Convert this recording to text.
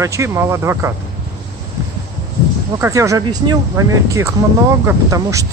Врачей, мало адвокатов. Ну, как я уже объяснил, в Америке их много, потому что